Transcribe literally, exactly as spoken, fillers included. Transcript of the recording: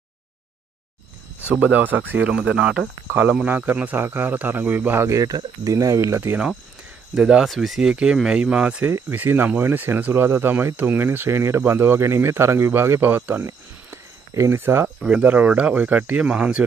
සුබ දවසක් සියලුම දෙනාට. කළමනාකරණ සහකාර තරඟ විභාගයට දින ඇවිල්ලා තියෙනවා. දෙදහස් විසිඑකේ මැයි මාසේ විසිනම වෙනි සෙනසුරාදා තමයි තුන්වෙනි ශ්‍රේණියට බඳවා ගැනීමේ තරඟ විභාගය පවත්වන්නේ. ඒ නිසා වෙනදාට වඩා ඔය කට්ටිය මහන්සි.